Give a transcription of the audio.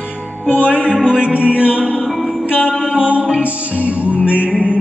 飞袂行，敢讲是阮的。